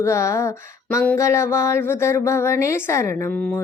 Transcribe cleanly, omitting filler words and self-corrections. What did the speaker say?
மங்கள வாழ்வு தருபவனே சரணம்.